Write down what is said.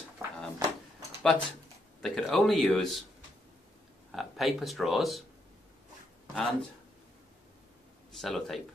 But they could only use paper straws and sellotape.